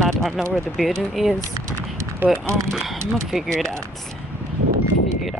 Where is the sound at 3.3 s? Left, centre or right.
Centre.